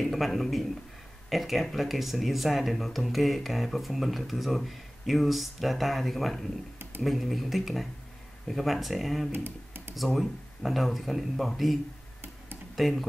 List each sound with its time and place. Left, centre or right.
0.0 s speech: centre
9.3 s computer keyboard: right
9.9 s speech: centre